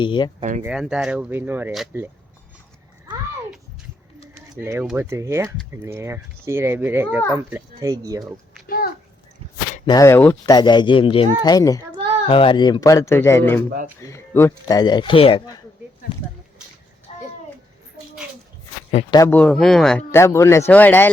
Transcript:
છે, કારણ કે અંધારે ઊભી ન રહે એટલે એવું બધું છે. અને સિરાઈ બિરાઈ તો કમ્પ્લીટ થઈ ગયો ને હવે ઉઠતા જાય જેમ જેમ થાય ને, સવાર જેમ પડતું જાય ને એમ ઉઠતા જાય. ઠેક ટબુ, હું ટબુ ને છોડ.